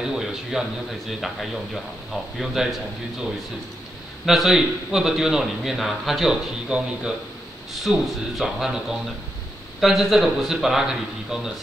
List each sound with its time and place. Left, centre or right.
0.0 s a man's voice: centre
4.3 s a man's voice: centre